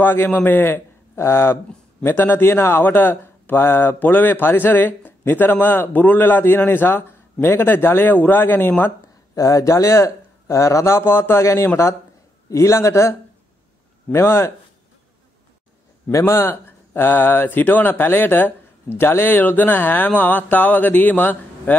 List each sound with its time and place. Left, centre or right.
0.0 s a man's voice: left
9.3 s speech: left
14.1 s speech: left
16.1 s speech: left